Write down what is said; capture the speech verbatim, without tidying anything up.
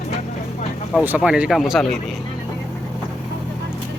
पावसा पाण्याची कामं चालू आहे ते.